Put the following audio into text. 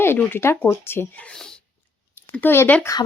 এই রুটিটা করছে। তো এদের খাবার।